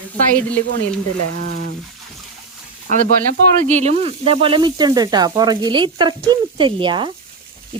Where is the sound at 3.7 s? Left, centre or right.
Right.